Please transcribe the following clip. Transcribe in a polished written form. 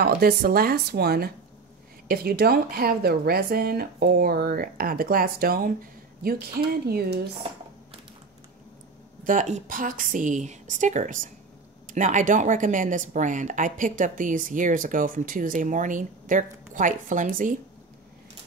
Now, this last one, if you don't have the resin or the glass dome, you can use the epoxy stickers. Now, I don't recommend this brand. I picked up these years ago from Tuesday Morning. They're quite flimsy.